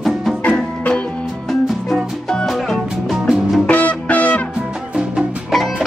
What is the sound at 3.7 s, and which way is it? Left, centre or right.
Music, left.